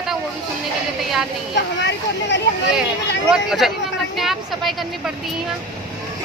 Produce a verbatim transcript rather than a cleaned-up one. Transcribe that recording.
वो भी सुनने के लिए तैयार नहीं है। हमारी ये है। रोज की गली में अपने आप सफाई करनी पड़ती है यहाँ।